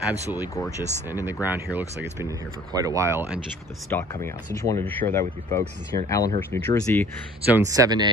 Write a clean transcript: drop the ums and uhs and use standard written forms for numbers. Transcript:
Absolutely gorgeous. And in the ground here, looks like it's been in here for quite a while, and just with the stalk coming out. So just wanted to share that with you folks. This is here in Allenhurst, New Jersey, Zone 7A.